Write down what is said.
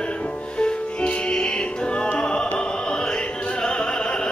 In deiner.